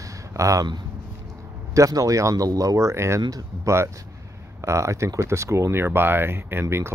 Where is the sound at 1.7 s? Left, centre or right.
Right.